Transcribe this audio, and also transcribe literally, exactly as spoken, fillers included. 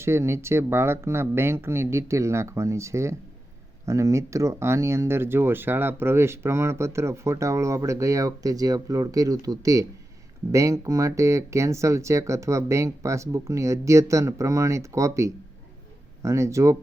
નીચે બાળકના બેંકની ડિટેલ નાખવાની છે. અને મિત્રો, આની અંદર જુઓ, શાળા પ્રવેશ પ્રમાણપત્ર ફોટાવાળું આપણે ગયા વખતે જે અપલોડ કર્યું હતું તે, બેંક માટે કેન્સલ ચેક અથવા બેંક પાસબુકની અદ્યતન પ્રમાણિત કોપી અને જો.